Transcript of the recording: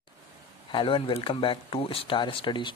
Hello and welcome back to Star Studies.